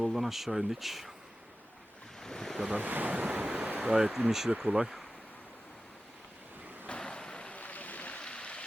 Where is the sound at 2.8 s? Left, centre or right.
Right.